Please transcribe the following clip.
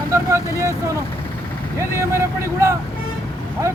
సందర్భంగా తెలియజేస్తున్నాం. ఏది ఏమైనప్పటికీ కూడా.